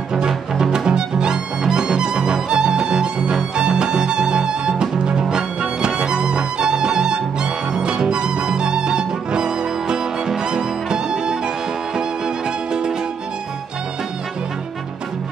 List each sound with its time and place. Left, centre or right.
0.6 s music: right